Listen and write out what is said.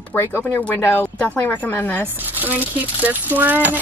Break open your window. Definitely recommend this. I'm gonna keep this one.